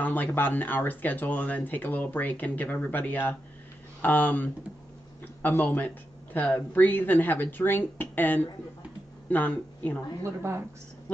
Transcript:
On like about an hour schedule and then take a little break and give everybody a moment to breathe and have a drink and Litterbox.